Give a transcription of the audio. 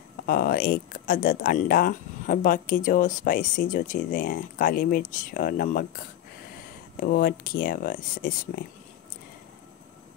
और एक अदद अंडा और बाकी जो स्पाइसी जो चीज़ें हैं, काली मिर्च और नमक, वो ऐड किया है बस इसमें।